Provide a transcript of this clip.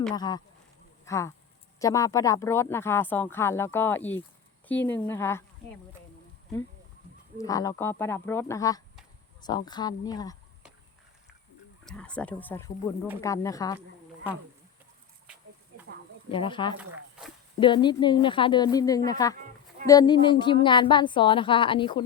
นะคะ ค่ะ จะมาประดับรถนะคะสองคันแล้วก็อีกที่หนึ่งนะคะ ค่ะแล้วก็ประดับรถนะคะ สองคันนี่ค่ะ ค่ะสาธุสาธุบุญร่วมกันนะคะค่ะ เดี๋ยวนะคะ เดินนิดนึงนะคะ เดินนิดนึงนะคะ เดินนิดนึงทีมงานบ้านสอนะคะ อันนี้คุณ